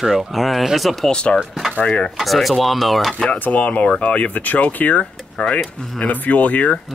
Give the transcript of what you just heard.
True. All right. It's a pull start right here. So it's a lawnmower. Yeah, it's a lawnmower. You have the choke here, right? And the fuel here.